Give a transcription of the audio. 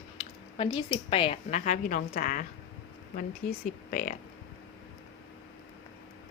วันที่ 18 นะคะ พี่น้องจ๋า วันที่ 18